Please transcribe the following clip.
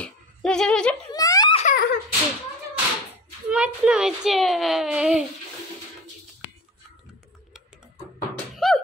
नोचो नोचो मत नोचो।